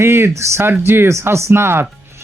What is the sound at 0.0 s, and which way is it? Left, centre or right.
Speech, right.